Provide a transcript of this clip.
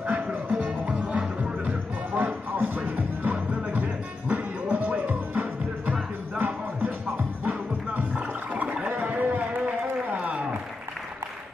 Acronym for a much larger word, and if preferred, I'll say it. But then again, radio will play it, 'cause they're cracking down on hip-hop, but it was not. Ea, ea, ea, ea.